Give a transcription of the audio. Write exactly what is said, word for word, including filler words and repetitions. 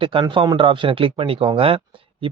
கன்ஃபார்ம்ன்ற ஆப்ஷனை கிளிக் பண்ணிக்கோங்க.